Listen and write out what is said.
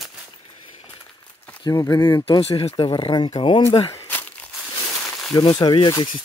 Aquí hemos venido entonces hasta Barranca Honda. Yo no sabía que existía.